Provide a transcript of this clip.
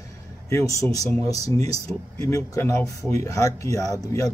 Eu sou Samuel Sinistro e meu canal foi hackeado e agora.